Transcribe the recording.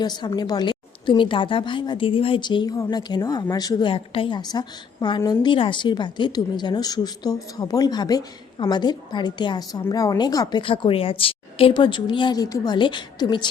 সামনে বলে, তুমি দাদা ভাই বা দিদি ভাই যেই হও না কেন, আমার শুধু একটাই আশা, মা নন্দীর আশীর্বাদে তুমি যেন সুস্থ সবলভাবে আমাদের বাড়িতে আসো, আমরা অনেক অপেক্ষা করে আছি। এরপর জুনিয়র ঋতু বলে, তুমি।